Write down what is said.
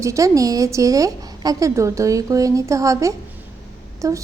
সুজিটা নেড়ে চেড়ে একটা ডো তৈরি করে নিতে হবে। তো।